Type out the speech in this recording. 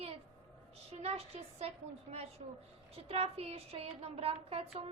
13 sekund meczu. Czy trafi jeszcze jedną bramkę? Co